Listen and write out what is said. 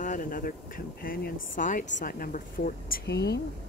Another companion site, site number 14.